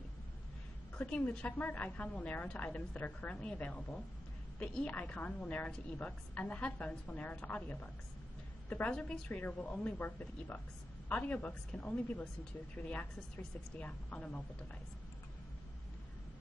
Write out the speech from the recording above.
Clicking the checkmark icon will narrow to items that are currently available, the E icon will narrow to ebooks, and the headphones will narrow to audiobooks. The browser-based reader will only work with ebooks. Audiobooks can only be listened to through the Axis 360 app on a mobile device.